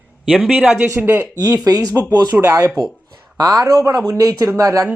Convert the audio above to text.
MB രാജേഷിന്റെ ഈ Facebook പോസ്റ്റൂടെ ആയപ്പോൾ ആരോപണം ഉന്നയിച്ചിരുന്ന രണ്ട്